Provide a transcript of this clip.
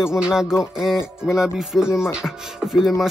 When I go in, when I be feeling my.